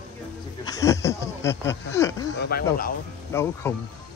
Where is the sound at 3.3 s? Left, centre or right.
Centre.